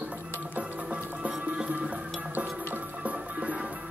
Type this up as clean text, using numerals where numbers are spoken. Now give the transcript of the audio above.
(no speech)